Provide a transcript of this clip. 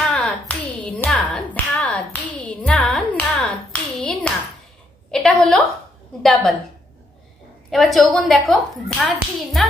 তি না ধা দি না না তি না, এটা হলো ডাবল। এবার চৌগুণ দেখো, ধা দি না।